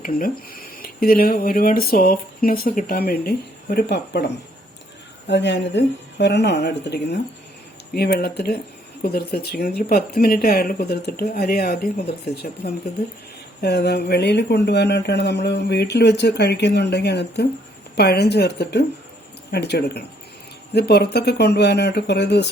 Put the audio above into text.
ഇതിൽ ഒരുപാട് സോഫ്റ്റ്നെസ് കിട്ടാൻ വേണ്ടി ഒരു പപ്പടം, അത് ഞാനിത് ഒരെണ്ണമാണ് എടുത്തിരിക്കുന്നത്. ഈ വെള്ളത്തിൽ കുതിർത്ത് വെച്ചിരിക്കുന്നത്. ഇതിൽ 10 മിനിറ്റ് ആയാലും കുതിർത്തിട്ട് അരി ആദ്യം കുതിർത്ത് വെച്ചു. അപ്പോൾ നമുക്കിത് വെളിയിൽ കൊണ്ടുപോകാനായിട്ടാണ്, നമ്മൾ വീട്ടിൽ വെച്ച് കഴിക്കുന്നുണ്ടെങ്കിൽ അതിനകത്ത് പഴം ചേർത്തിട്ട് അടിച്ചെടുക്കണം. ഇത് പുറത്തൊക്കെ കൊണ്ടുപോകാനായിട്ട് കുറേ ദിവസം.